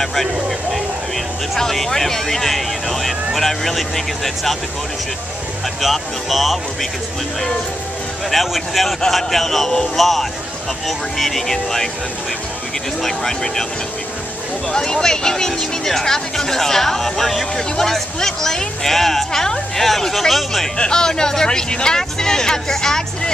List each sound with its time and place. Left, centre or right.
0.0 s vehicle: centre
1.6 s vehicle: centre
3.3 s speech: centre
5.8 s speech: centre
8.3 s speech: centre
13.0 s speech: centre
14.7 s speech: centre
20.7 s speech: centre